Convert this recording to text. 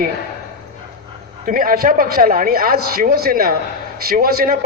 तुम्ही अशा पक्षाला आणि आज शिवसेना.